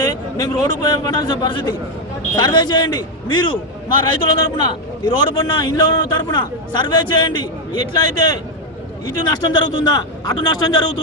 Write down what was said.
మేము రోడ్డు పడాల్సిన పరిస్థితి. సర్వే చేయండి మీరు, మా రైతుల తరపున, ఈ రోడ్డు పడిన ఇండ్ల తరపున సర్వే చేయండి. ఎట్లయితే ఇటు నష్టం జరుగుతుందా, అటు నష్టం జరుగుతుందా?